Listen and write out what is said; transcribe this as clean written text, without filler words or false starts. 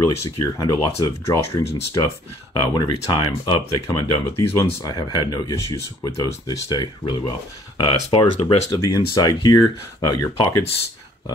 Really secure. I know lots of drawstrings and stuff, whenever you tie them up, they come undone, but these ones, I have had no issues with those. They stay really well. As far as the rest of the inside here, your pockets,